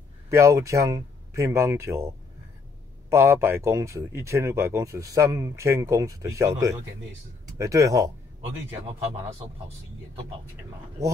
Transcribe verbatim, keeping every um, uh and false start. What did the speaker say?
标枪、乒乓球、八百公尺、一千五百公尺、三千公尺的校队。有点类似。哎，对吼。我跟你讲，我跑马拉松跑十一年都跑全马的。哇。